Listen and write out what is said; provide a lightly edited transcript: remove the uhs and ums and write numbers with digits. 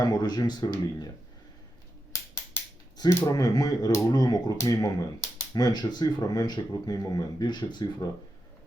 Режим сверління. Цифрами ми регулюємо крутний момент. Менше цифра, менше крутний момент. Більше цифра.